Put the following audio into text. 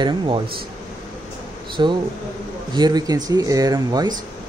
ARM voice. So here we can see ARM voice.